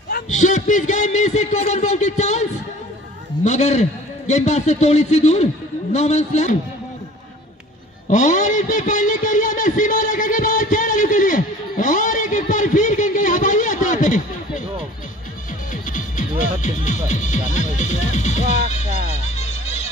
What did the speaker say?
Short pitch game में से common ball की चांस, मगर गेंदबाज से थोड़ी सी दूर, no man's land. और इसमें पहले करियर में सीमा रेखा के बाहर 6 रनों के लिए और एक बार फिर गेंद गई हवाई यात्रा पे।